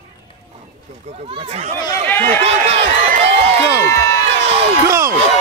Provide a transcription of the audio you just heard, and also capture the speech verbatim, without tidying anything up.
Go, go, go, go. That's you. Go, go, go! Go! Go!